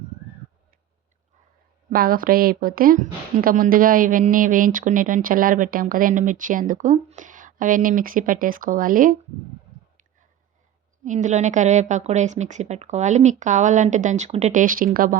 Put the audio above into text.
బాగా ఫ్రై అయిపోతే ఇంకా ముందుగా ఇవన్నీ వేయించుకునేటువంటి చల్లారి పెట్టాము కదా ఎండుమిర్చి, అందుకు అవన్నీ మిక్సీ పట్టేసుకోవాలి. ఇందులోనే కరివేపాకు కూడా వేసి మిక్సీ పట్టుకోవాలి. మీకు కావాలంటే దంచుకుంటే టేస్ట్ ఇంకా బాగుంటుంది.